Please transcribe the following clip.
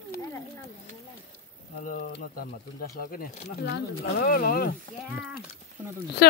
Alo, nó tao mà tôi ra lo cái này. Lo.